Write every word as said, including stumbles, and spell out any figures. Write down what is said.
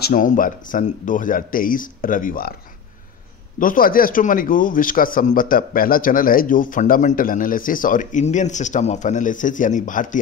नवंबर सन दो हज़ार तेईस रविवार। दोस्तों, अजय एस्ट्रो मनी गुरु विश्व का संभवतः पहला चैनल है जो फंडामेंटल एनालिसिस और Indian system of analysis यानी भारतीय।